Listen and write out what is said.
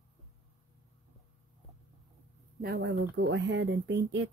Now I will go ahead and paint it.